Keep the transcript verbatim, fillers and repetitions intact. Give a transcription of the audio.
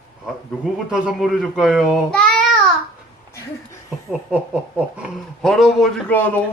아, 누구부터 선물을 줄까요? 나요. 할아버지가 너무.